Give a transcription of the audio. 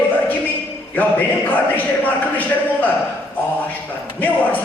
Kimin? Ya benim kardeşlerim, arkadaşlarım onlar. Ağaçta ne varsa.